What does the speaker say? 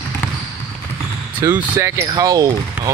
2-second hold.